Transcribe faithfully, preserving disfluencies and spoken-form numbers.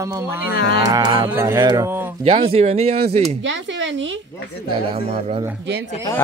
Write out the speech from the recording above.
Ah, pajero. Yancy, vení, Yancy. Yancy, vení. Ya le vamos a hablar. Yancy.